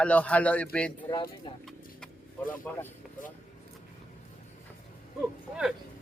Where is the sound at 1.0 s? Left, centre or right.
Centre.